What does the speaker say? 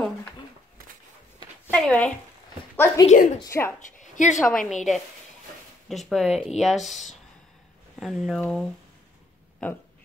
Anyway, let's begin this challenge. Here's how I made it. Just put yes and no. Oh.